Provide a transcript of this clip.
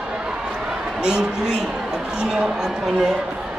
Lane 3, Aquino Antoinette.